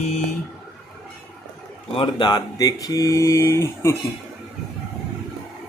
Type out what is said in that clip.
তোমার দাঁত দেখি।